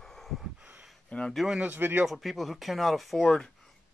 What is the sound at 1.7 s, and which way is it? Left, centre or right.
Speech, right.